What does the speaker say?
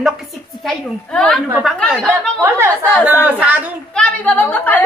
Nokké sik sikai dung. Kami sadung. Kami dalam.